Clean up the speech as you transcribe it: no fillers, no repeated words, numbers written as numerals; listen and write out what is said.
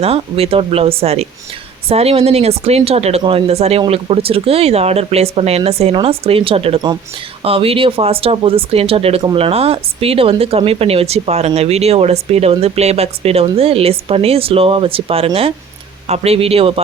தான் without blouse saree. Saree வந்து நீங்கள் ஸ்க்ரீன்ஷாட் எடுக்கணும். இந்த saree உங்களுக்கு பிடிச்சிருக்கு, இதை ஆர்டர் ப்ளேஸ் பண்ண என்ன செய்யணும்னா ஸ்க்ரீன்ஷாட் எடுக்கணும். வீடியோ ஃபாஸ்ட்டாக போது ஸ்க்ரீன்ஷாட் எடுக்க முடியலனா ஸ்பீடை வந்து கம்மி பண்ணி வச்சு பாருங்கள். வீடியோவோட ஸ்பீடை வந்து ப்ளேபேக் ஸ்பீடை வந்து லெஸ் பண்ணி ஸ்லோவாக வச்சு பாருங்கள். அப்படியே வீடியோவை.